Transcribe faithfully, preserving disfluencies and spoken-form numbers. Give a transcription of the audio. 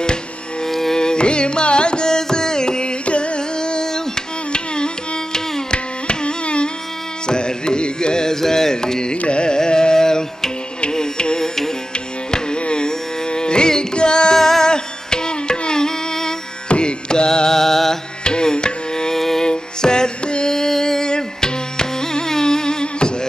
ரி ம க சரி க சரி க சரி க ரி க ரி க சரி.